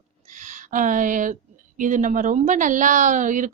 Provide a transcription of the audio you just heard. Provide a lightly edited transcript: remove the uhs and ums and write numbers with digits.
இது நம்ம ரொம்ப நல்லா இருக்கும்.